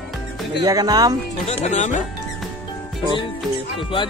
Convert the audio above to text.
भैया का नाम? छोटा सा नाम है। ओके। कुशवाहा।